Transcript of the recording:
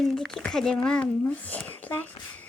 Elimdeki kalemi almışlar.